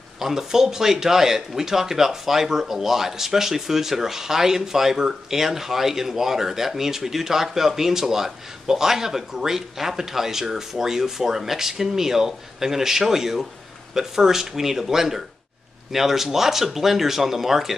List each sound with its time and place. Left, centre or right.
0.2 s speech: centre